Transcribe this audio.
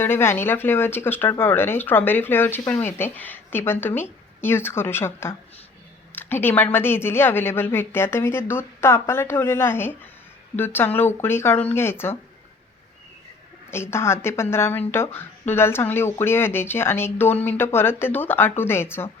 माझ्याकडे vanilla फ्लेवरची custard powder आहे, strawberry फ्लेवरची पण मिळते, ती पण तुम्ही यूज करू शकता. हे डीमार्टमध्ये इझिली अवेलेबल भेटते. आता मी ते दूध तापायला ठेवलेलं आहे. दूध चांगलं उकळी काढून घ्यायचं. एक 10 ते 15 मिनटं दुधाला चांगली उकळी येऊ द्यायची आणि एक 2 मिनटं परत ते दूध आटू द्यायचं.